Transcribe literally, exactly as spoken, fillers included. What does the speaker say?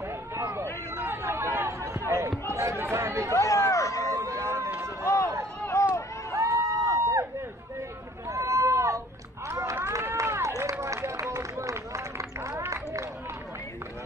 Hey,